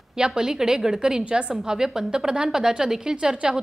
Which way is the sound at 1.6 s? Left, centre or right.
Centre.